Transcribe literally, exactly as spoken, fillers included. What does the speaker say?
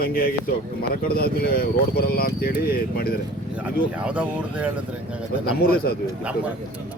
ಹಂಗೆ ಆಗಿತ್ತು. ಮರ ಕಡ್ದಾದ್ಮೇಲೆ ರೋಡ್ ಬರಲ್ಲ ಅಂತೇಳಿ ಇದು ಮಾಡಿದ್ದಾರೆ. ಇದು ಯಾವ್ದೋ ಊರ್ದು ಹೇಳಿದ್ರೆ ಹೆಂಗಾಗತ್ತೆ? ನಮ್ಮೂರೇ ಸರ್ ಅದು. ನಮ್ಮ.